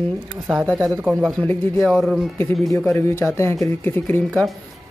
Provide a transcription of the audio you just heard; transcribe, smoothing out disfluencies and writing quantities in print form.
सहायता चाहते हैं तो कमेंट बॉक्स में लिख दीजिए। और किसी वीडियो का रिव्यू चाहते हैं किसी क्रीम का।